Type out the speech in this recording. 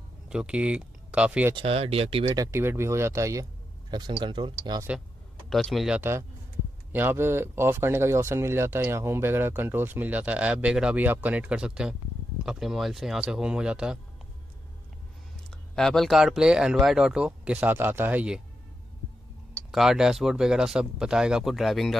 जो कि काफ़ी अच्छा है। डीएक्टिवेट एक्टिवेट भी हो जाता है ये ट्रैक्शन कंट्रोल, यहाँ से टच मिल जाता है। यहाँ पे ऑफ करने का भी ऑप्शन मिल जाता है। यहाँ होम वगैरह कंट्रोल्स मिल जाता है। ऐप वगैरह भी आप कनेक्ट कर सकते हैं अपने मोबाइल से, यहाँ से होम हो जाता है। Apple car play Android auto के साथ आता है ये। कार डैशबोर्ड वगैरह सब बताएगा आपको, ड्राइविंग।